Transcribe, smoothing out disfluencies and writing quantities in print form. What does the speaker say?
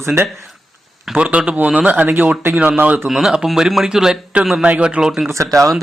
ബോസിന്റെ പുറത്തോട്ട് പോകുന്നത്, അല്ലെങ്കിൽ വോട്ടിങ്ങിൽ ഒന്നാമതെത്തുന്നത്. അപ്പം വരും മണിക്കൂറിൽ ഏറ്റവും നിർണായകമായിട്ടുള്ള വോട്ടിംഗ് റിസൾട്ട് ആകും.